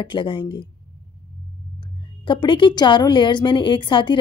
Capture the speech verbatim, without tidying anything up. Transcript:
Cut लगाएंगे। कपड़े की चारों लेयर्स मैंने एक साथ ही।